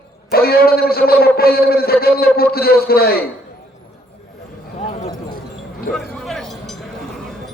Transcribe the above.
17 నిమిషముల 38 సెకండ్లు పూర్తి చేసుకున్నాయి.